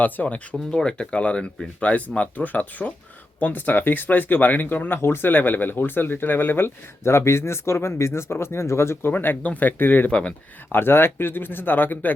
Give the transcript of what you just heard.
আছে, অনেক সুন্দর একটা colour and print. Price মাত্র 750 টাকা। ফিক্সড প্রাইস, কেউ বার্গেনিং করবেন না। Wholesale available, wholesale retail available. যারা বিজনেস করবেন, বিজনেস পারপাস নেবেন, যোগাযোগ করবেন, একদম ফ্যাক্টরি রেটে পাবেন। আর যারা এক পিস দুই পিস নিচ্ছেন, তারাও কিন্তু।